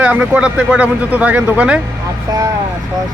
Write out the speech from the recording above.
আপনি কটার থেকে কয়টা পর্যন্ত থাকেন দোকানে? 8টা।